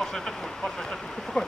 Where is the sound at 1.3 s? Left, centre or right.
Centre.